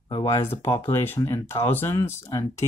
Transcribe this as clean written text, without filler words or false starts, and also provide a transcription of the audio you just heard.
where Y is the population in thousands and T